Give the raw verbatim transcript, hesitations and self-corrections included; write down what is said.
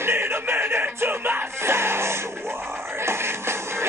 Need a minute to myself.